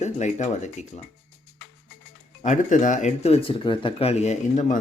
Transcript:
லைட்டாக வதக்கிக்கலாம். அடுத்ததாக எடுத்து வச்சுருக்கிற தக்காளியை இந்த மாதிரி.